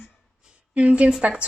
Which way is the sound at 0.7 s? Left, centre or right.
Right.